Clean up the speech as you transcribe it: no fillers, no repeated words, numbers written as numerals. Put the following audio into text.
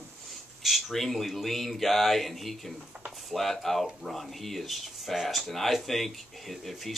Extremely lean guy, and he can flat out run. He is fast, and I think if he